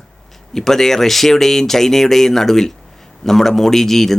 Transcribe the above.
ഇപ്പോൾ ദേ റഷ്യയുടെയും ചൈനയുടെയും നടുവിൽ നമ്മുടെ മോഡിജി ഇരുന്ന്.